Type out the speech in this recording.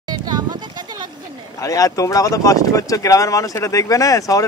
আরে আর তোমরা কত কষ্ট করছো, গ্রামের মানুষ সেটা দেখবে না, শহরের।